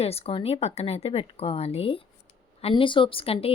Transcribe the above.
చేసుకొని పక్కన అయితే పెట్టుకోవాలి. అన్ని సోప్స్ కంటే.